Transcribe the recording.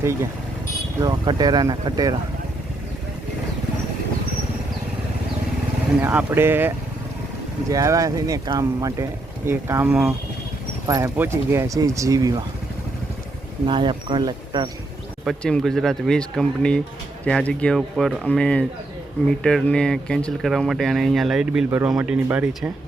થઈ ગયા. જો ખટેરાના ખટેરા. અને આપણે જે આવ્યા છે ને કામ માટે, એ કામ પાસે પહોંચી ગયા છીએ જીબીમાં, નાયબ કલેક્ટર, પશ્ચિમ ગુજરાત વીજ કંપની. જે આ જગ્યા ઉપર અમે મીટરને કેન્સલ કરવા માટે અને અહીંયા લાઇટ બિલ ભરવા માટેની બારી છે.